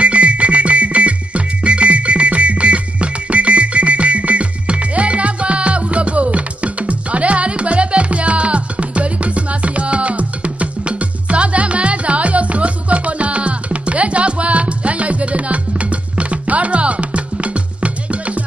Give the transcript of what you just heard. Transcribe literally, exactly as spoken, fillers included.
Edagwa Urhobo, ọ̀rẹ́ arígbèrè bẹ́sẹ̀ ọ, ìgbèrí Christmas yọ. Sunday mẹ́rẹ̀ẹ́dà ọyọ́ sùrọ̀sù kókó náà, ẹ̀jàgwa ẹ̀yàn ìgèdè náà. Ọ̀rọ̀.